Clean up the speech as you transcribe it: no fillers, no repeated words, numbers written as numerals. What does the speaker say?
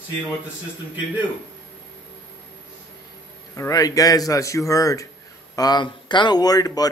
Seeing what the system can do. All right, guys, as you heard, kind of worried about.